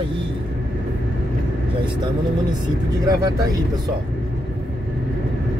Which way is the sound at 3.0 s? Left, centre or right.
Centre.